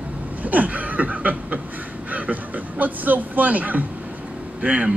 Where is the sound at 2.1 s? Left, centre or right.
Right.